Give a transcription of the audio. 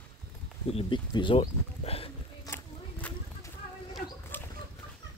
Really big resort.